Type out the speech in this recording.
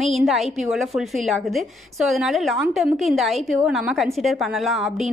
இந்த ஐபிஓவில் ஃபுல்ஃபில் ஆகுது. ஸோ அதனால லாங் டேர்முக்கு இந்த ஐபிஓ நம்ம கன்சிடர் பண்ணலாம் அப்படின்னு.